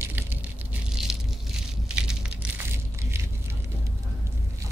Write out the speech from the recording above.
(no speech)